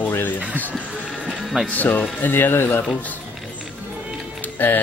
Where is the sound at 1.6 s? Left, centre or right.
Left.